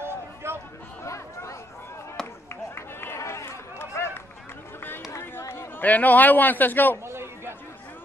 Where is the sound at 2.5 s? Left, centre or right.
Left.